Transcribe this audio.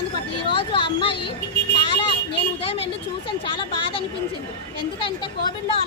ఈ రోజు అమ్మాయి చాలా, నేను ఉదయం వెళ్ళి చూసాను, చాలా బాధ అనిపించింది. ఎందుకంటే కోవిడ్లో.